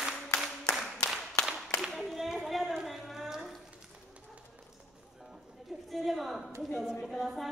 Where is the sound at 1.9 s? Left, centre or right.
Centre.